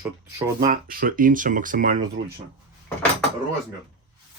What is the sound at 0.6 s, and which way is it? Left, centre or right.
Speech, right.